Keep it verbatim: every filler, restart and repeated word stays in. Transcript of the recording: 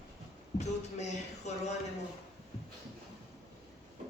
Тут ми хоронимо.